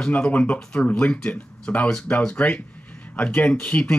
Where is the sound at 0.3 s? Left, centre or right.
Centre.